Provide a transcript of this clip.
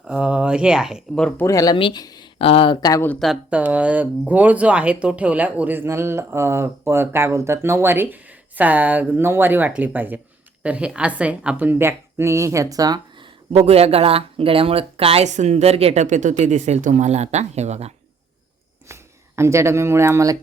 हे आहे भरपूर. ह्याला मी काय बोलतात, घोळ जो आहे तो ठेवला आहे. ओरिजिनल काय बोलतात, नऊवारी वाटली पाहिजे. तर हे असं आहे. आपण बॅकनी ह्याचा बघूया गळा. गळ्यामुळे काय सुंदर गेटअप येतो ते दिसेल तुम्हाला आता. हे बघा, आमच्या डमीमुळे आम्हाला.